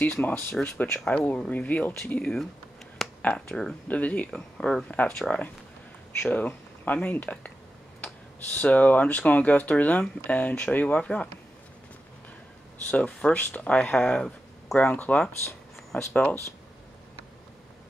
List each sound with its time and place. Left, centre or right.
0.0 s speech: left
4.3 s speech: centre
6.3 s speech: centre
8.5 s speech: centre
12.9 s speech: centre